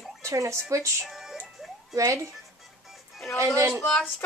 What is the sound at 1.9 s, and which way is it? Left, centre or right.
Speech, right.